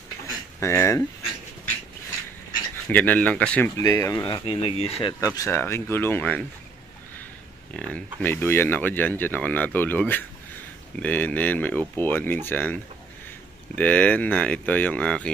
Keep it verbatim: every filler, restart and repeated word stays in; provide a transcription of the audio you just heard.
Ayan. Ganun lang kasimple ang aking nag-set up sa aking kulungan. Ayan. May duyan ako dyan. Dyan ako natulog. Then, ayan, may upuan minsan. Then, uh, ito yung aking